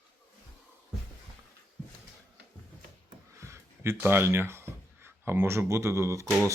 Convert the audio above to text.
Вітальня. А може бути додатково.